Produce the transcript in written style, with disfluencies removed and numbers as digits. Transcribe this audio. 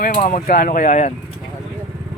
May mga magkano kaya yan?